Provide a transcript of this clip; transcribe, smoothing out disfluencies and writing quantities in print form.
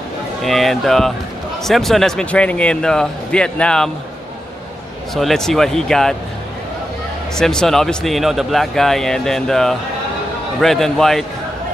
And Simpson has been training in Vietnam. So let's see what he got. Simpson, obviously, you know, the black guy, and then the red and white.